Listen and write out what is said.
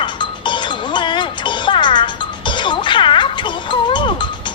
ถูมือ ถูบ่า ถูขา ถูพุง